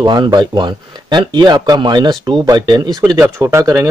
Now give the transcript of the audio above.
1/1 and ये आपका -2/10। इसको यदि आप छोटा करेंगे।